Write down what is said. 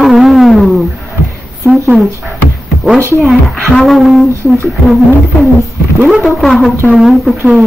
Halloween. Sim, gente. Hoje é Halloween, gente. Tô muito feliz. Eu não tô com a roupa de Halloween porque